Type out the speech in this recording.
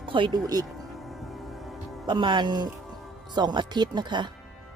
คอยดูอีก ประมาณ2 อาทิตย์นะคะ